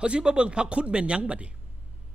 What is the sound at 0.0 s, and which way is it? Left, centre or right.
Speech, right.